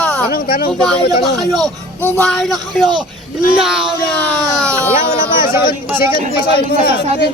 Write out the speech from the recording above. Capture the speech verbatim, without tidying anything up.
Tanong, tanong, Kumain na ba tanong. kayo? Kumain na kayo! Now na! Wala, wala pa. Second, second question muna.